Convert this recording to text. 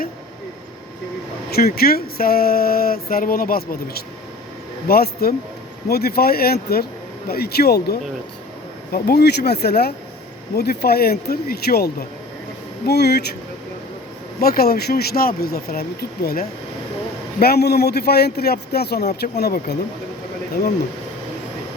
Çünkü servona basmadığım için. Bastım. Modify enter. Bak 2 oldu. Evet. Bak bu 3 mesela. Modify enter 2 oldu. Bu 3. Bakalım şu 3 ne yapıyor Zafer abi? Tut böyle. Ben bunu modify enter yaptıktan sonra ne yapacak ona bakalım. Tamam mı?